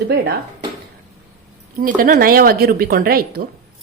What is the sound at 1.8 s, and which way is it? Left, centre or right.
Speech, right.